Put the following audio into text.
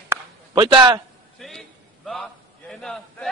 Pojďte! 3, 2, 1, teď.